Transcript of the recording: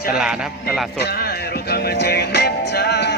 ตลาดนะครับ ตลาดสด